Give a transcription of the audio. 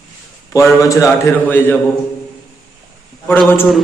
পরের বছর 18 হয়ে যাব, পরের বছর।